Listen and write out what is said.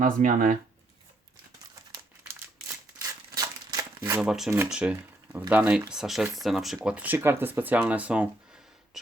Na zmianę. I zobaczymy, czy w danej saszetce na przykład trzy karty specjalne są, czy